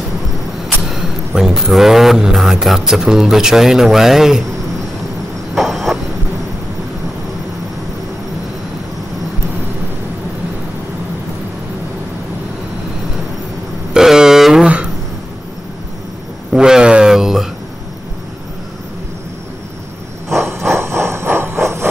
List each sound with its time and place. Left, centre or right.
0.8 s speech: centre
5.5 s vehicle: centre
13.9 s vehicle: centre
16.5 s a sound: centre
20.4 s train: right